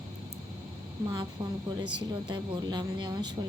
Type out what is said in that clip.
মা ফোন করেছিল, তাই বললাম যে আমার শরীর।